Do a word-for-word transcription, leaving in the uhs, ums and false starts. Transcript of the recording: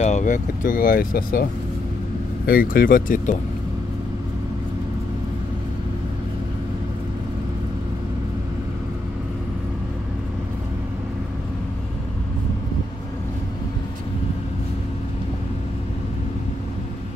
야, 왜 그쪽에 가 있었어? 여기 긁었지 또.